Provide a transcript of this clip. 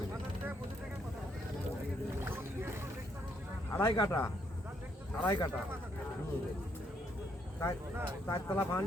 2.5 কাটা, 2.5 কাটা। চারতলা।